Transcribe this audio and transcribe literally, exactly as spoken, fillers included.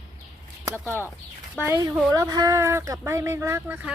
แล้วก็ใบโหระพากับใบแมงลักนะคะ